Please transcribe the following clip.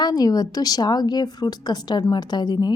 ನಾನು ಇವತ್ತು ಶಾವಿಗೆ ಫ್ರೂಟ್ಸ್ ಕಸ್ಟರ್ಡ್ ಮಾಡ್ತಾಯಿದ್ದೀನಿ.